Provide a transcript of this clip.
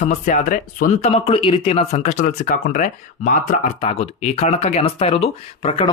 ಸಮಸ್ಯೆ ಆದ್ರೆ, ಸ್ವಂತ ಮಕ್ಕಳು ಈ ರೀತಿ ಏನಾದ್ರು ಸಂಕಷ್ಟದಲ್ಲಿ ಸಿಕ್ಕಾಕೊಂಡ್ರೆ ಮಾತ್ರ ಅರ್ಥ ಆಗೋದು. ಈ ಕಾರಣಕ್ಕಾಗಿ ಅನಿಸ್ತಾ ಇರೋದು ಪ್ರಕರಣ.